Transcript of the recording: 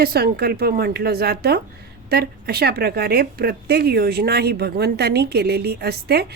संकल्प म्हटलं जातं. तर अशा प्रकारे प्रत्येक योजना ही भगवंतांनी केलेली असते.